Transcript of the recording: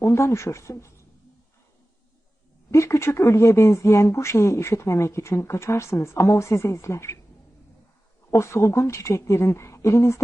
Ondan üşürsünüz. Bir küçük ölüye benzeyen bu şeyi işitmemek için kaçarsınız ama o sizi izler. O solgun çiçeklerin elinizde.